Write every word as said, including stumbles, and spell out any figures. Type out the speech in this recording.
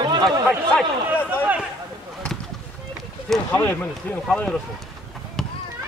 Қайт, қайт, қайт. Сен қала бер, міне, сен қала бер осылай.